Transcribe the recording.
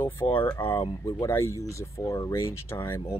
So far, with what I use it for, range time,